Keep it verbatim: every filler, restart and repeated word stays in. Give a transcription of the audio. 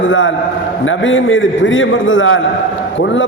இருந்ததால், நபியின் மீது பிரியம் இருந்ததால் கொல்ல.